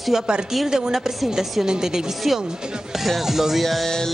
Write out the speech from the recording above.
A partir de una presentación en televisión. Lo vi a él.